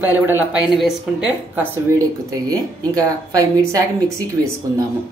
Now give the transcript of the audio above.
కూడా అలా పైన వేసుకుంటే కాస్త వేడెక్కుతాయి. ఇంకా 5 మినిట్స్ ఆగి మిక్సీకి వేసుకుందాము.